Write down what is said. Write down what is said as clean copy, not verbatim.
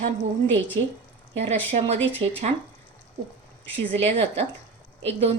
छान होऊन द्यायचे. या रश्श्यामध्येच हे छान शिजल्या जातात. 1-2.